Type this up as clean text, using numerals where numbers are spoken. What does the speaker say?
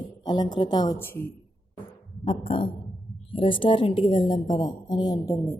అలంకృత వచ్చి, అక్క రెస్టారెంట్కి వెళ్దాం పద అని అంటుంది.